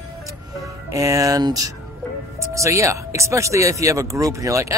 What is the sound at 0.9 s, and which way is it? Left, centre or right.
Speech, right.